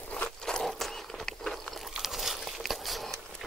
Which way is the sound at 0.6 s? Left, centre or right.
Centre.